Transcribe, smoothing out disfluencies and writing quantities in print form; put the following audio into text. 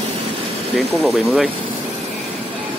Đến quốc lộ 70.